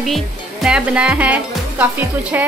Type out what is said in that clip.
भी नया बनाया है, काफ़ी कुछ है।